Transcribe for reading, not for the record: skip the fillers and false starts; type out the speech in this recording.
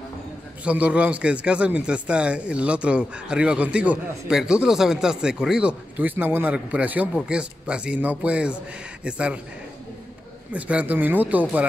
Son dos rounds que descansan mientras está el otro arriba contigo, pero tú te los aventaste de corrido, tuviste una buena recuperación porque es así, no puedes estar esperando un minuto para